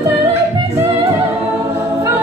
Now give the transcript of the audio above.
Better prepare.